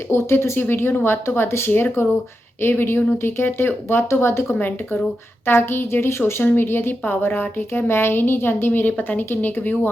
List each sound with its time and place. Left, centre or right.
0.1 s speech: left
1.7 s speech: left
4.5 s speech: left
6.4 s speech: left